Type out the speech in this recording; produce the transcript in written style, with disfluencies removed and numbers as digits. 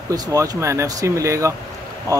इस वॉच में NFC मिलेगा।